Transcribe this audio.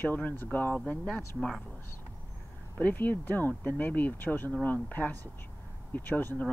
Children's gall, then that's marvelous. But if you don't, then maybe you've chosen the wrong passage. You've chosen the